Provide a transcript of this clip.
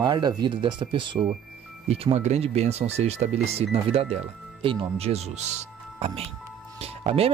Da vida desta pessoa e que uma grande bênção seja estabelecida na vida dela. Em nome de Jesus. Amém. Amém.